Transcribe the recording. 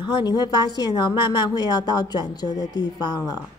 然后你会发现呢，慢慢会要到转折的地方了。